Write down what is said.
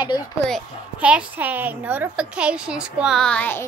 Do is put hashtag notification squad.